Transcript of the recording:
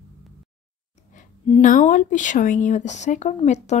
Now I'll be showing you the second method.